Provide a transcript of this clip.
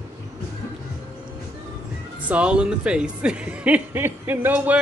It's all in the face. No worries.